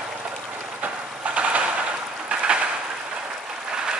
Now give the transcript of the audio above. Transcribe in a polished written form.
(no speech)